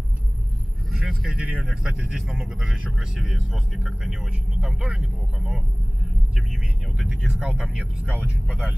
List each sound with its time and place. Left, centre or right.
0.9 s speech: centre; by 8.5 s right